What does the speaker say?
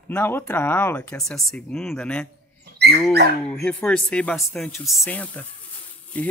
Na outra aula, que essa é a segunda, né? Eu reforcei bastante o senta e